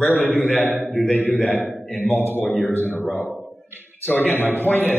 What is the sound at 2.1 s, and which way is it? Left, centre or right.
A man's voice, left.